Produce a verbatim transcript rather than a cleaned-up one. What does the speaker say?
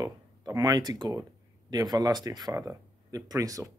The mighty God, the everlasting Father, the Prince of